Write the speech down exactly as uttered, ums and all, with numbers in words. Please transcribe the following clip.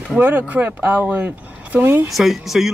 Where the Crip, I would, feel me? So, so you.